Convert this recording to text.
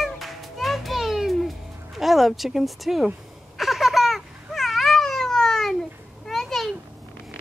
Chicken. I love chickens too. I one.